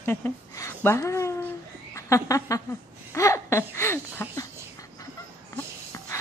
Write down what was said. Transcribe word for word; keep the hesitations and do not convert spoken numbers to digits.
Bye.